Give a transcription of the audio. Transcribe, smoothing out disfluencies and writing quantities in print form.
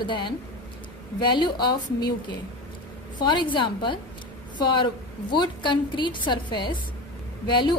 Than value of mu k. For example, for wood concrete surface, value